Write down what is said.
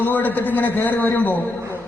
എടുത്തിട്ട് ഇങ്ങനെ കയറി വരുമ്പോ.